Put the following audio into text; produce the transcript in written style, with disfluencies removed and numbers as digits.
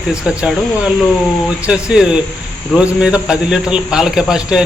తీసుకొచ్చాడు. వాళ్ళు వచ్చేసి రోజు మీద 10 లీటర్ల పాల కెపాసిటీ.